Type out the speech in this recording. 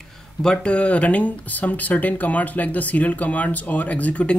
But running some certain commands like the serial commands or executing